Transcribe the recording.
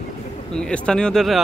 স্থানীয়দের।